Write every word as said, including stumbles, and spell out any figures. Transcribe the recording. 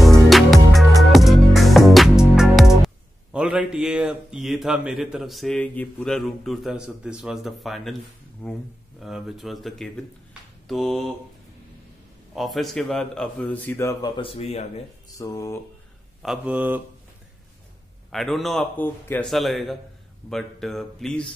All right, ये ये था मेरे तरफ से, ये पूरा रूम टूर था। So this was the final room which was the cabin. तो ऑफिस के बाद अब सीधा वापस वही आ गए। सो, अब I don't know आपको कैसा लगेगा, बट प्लीज।